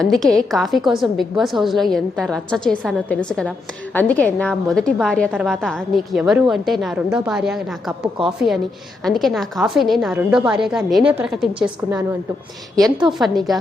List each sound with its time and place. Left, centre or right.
0.0 s a woman's voice: centre
13.1 s a woman's voice: centre